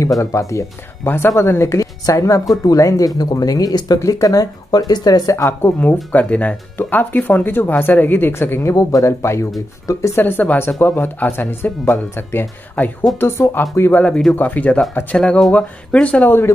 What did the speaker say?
बदल पाती है। भाषा बदलने के लिए साइड में आपको 2 लाइन देखने को मिलेंगी, इस पर क्लिक करना है और इस तरह से आपको मूव कर देना है। तो आपकी फ़ोन की जो भाषा रहेगी देख सकेंगे वो बदल पाई होगी। तो इस तरह से भाषा को आप बहुत आसानी से बदल सकते हैं। I hope दोस्तों आपको ये वाला वीडियो काफ़ी ज़्यादा अच्छा लगा होगा। वीडियो अच्छा लगा तो वीडियो।